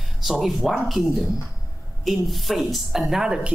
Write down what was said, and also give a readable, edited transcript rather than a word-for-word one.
So if one kingdom invades another